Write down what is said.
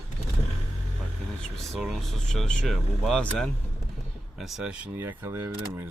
Bakın, hiçbir sorunsuz çalışıyor. Bu bazen mesela, şimdi yakalayabilir miyiz?